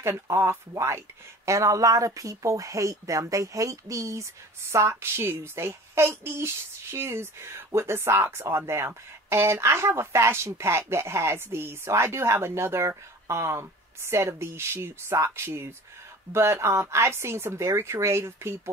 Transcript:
An off-white, and a lot of people hate them. They hate these sock shoes. They hate these shoes with the socks on them. And I have a FashionPact that has these, so I do have another set of these sock shoes. But I've seen some very creative people.